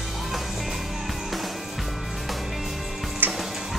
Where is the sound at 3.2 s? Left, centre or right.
Right.